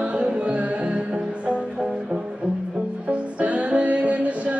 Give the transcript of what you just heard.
Standing in the